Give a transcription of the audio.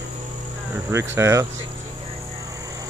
There's Rick's house.